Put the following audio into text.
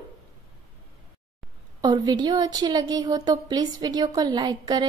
और वीडियो अच्छी लगी हो तो प्लीज़ वीडियो को लाइक करें।